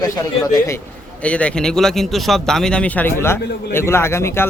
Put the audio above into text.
শাড়িগুলো দেখাই। এই যে দেখেন, এগুলা কিন্তু সব দামি দামি শাড়িগুলা, এগুলো আগামীকাল।